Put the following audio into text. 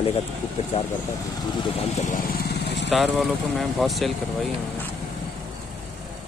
का तो खूब प्रचार करता है, पूरी दुकान चलवा रहा है। स्टार वालों को मैं बहुत सेल करवाई है मैंने।